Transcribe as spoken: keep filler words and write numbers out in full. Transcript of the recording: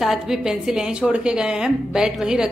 साथ भी पेंसिल यहीं छोड़ के गए हैं, बैट वहीं रख।